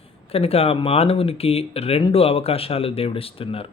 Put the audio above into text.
కనుక మానవునికి రెండు అవకాశాలు దేవుడిస్తున్నారు.